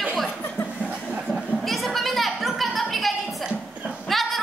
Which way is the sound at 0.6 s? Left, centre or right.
Left.